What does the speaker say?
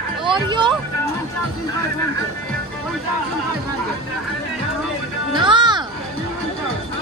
Oreo? 1500. 1500. No.